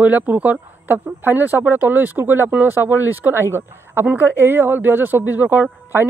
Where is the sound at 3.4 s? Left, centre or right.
Right.